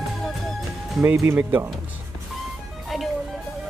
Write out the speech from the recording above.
Maybe McDonald's. I do want McDonald's.